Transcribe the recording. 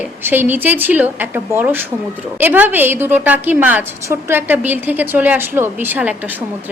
সেই নিচেই ছিল একটা বড় সমুদ্র। এভাবেই দুটো টাকি মাছ ছোট্ট একটা বিল থেকে চলে আসলো বিশাল একটা সমুদ্রে।